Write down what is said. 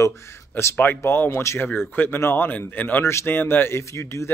A spiked ball, once you have your equipment on, and understand that if you do that,